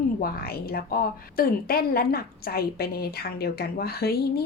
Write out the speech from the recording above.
นวาย แล้วก็ตื่นเต้นและหนักใจไปในทางเดียวกันว่าเฮ้ยนี่